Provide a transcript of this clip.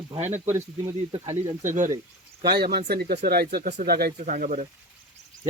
भयानक परिस्थितीमध्ये इथं खाली त्यांचं घर आहे. काय या माणसांनी कसं राहायचं, कसं जगायचं सांगा बरं.